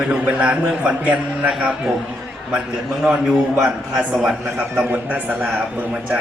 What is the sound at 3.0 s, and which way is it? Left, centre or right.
A man's voice, centre.